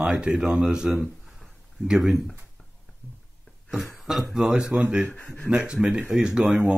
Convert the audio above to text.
Lighted on us and giving advice, wasn't it? Next minute he's going one.